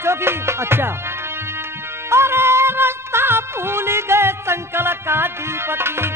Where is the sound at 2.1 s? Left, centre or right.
Right.